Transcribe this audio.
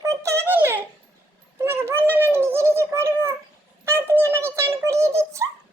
করতে হবে না। তোমাকে বললাম আমি নিজে নিজে করবো, তাও তুমি আমাকে চান করিয়ে দিচ্ছ।